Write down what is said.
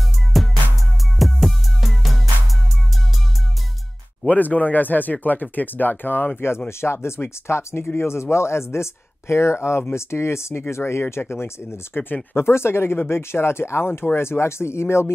What is going on, guys? Hess here, collectivekicks.com. If you guys want to shop this week's top sneaker deals as well as this pair of mysterious sneakers right here, check the links in the description. But first, I got to give a big shout out to Alan Torres, who actually emailed me